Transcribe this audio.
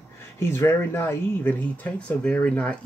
He's very naive, and he takes a very naive